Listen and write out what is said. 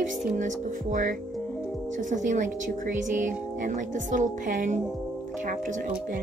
You've seen this before, so it's nothing like too crazy. And like this little pen, the cap doesn't open.